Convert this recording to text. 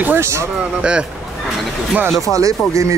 Oxe. É. Mano, eu falei pra alguém me